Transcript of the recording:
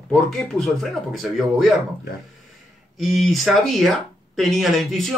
¿Por qué puso el freno? Porque se vio gobierno. Claro. Y sabía, tenía la intuición.